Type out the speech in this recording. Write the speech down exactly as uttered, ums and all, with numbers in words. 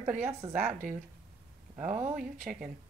Everybody else is out, dude. Oh, you chicken.